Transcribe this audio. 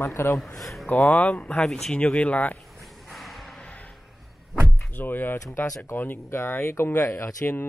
Kardon có hai vị trí như ghế lái. Rồi chúng ta sẽ có những cái công nghệ ở trên.